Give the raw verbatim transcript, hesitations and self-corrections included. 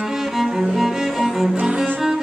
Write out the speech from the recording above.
Oh my gosh.